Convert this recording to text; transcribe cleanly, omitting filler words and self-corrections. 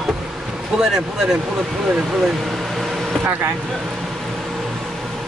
Pull it in, pull it in, pull it, pull it in, pull it in. Okay.